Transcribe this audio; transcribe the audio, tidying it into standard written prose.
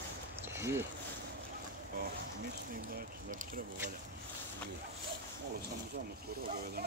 Nije. Pa mislim da bi trebao valjati. Nije. Malo samo zamoto rogove da ne.